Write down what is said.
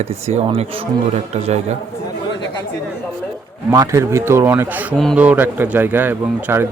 দিচ্ছি, অনেক সুন্দর একটা জায়গা, মাঠের ভিতর অনেক সুন্দর একটা জায়গা এবং চারিদিকে।